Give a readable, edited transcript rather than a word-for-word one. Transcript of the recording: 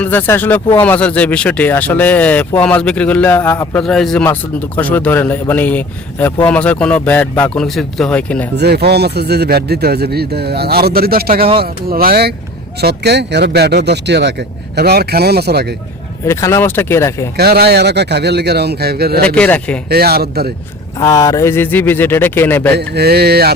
যাচ্ছে আসলে পোয়া মাছের যে বিষয়টি, আসলে পোয়া মাছ বিক্রি করলে আপনারা এই যে মাছ কষ্ট করে ধরেন, মানে পোয়া মাছের কোনো ব্যাট বা কোনো কিছু দিতে হয় কিনা? যে পোয়া মাছের যে ব্যাট দিতে হয়, যে আরো দাঁড়ি 10 টাকা রাখে শতকে, এরা ব্যাটও 10 টাকা রাখে, এরা আর খানার মাছও রাখে। এটা খানা মাছটা কে রাখে? কে রায় এরা কয় খাবিয়ার লিগে এরকম খাইবে। এটা কে রাখে? এই আড়ত ধারে। আর এই যে জিবি যেটা, এটা কে নেয় ব্যাট? এই।